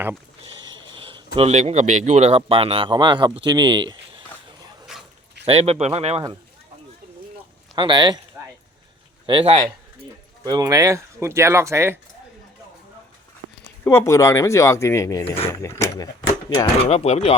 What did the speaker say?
ครับ รถเหล็กมันก็เบรกอยู่แล้วครับปาหนาเขามาครับที่นี่ ใส่ไปเปิดข้างไหนมาหัน ข้างไหน ใส่ใส่ เปิดตรงไหนกุญแจล็อกใส่ คือว่าเปิดออกเนี่ยมันจะออกทีนี่เนี่ยมาเปิดมันจะออก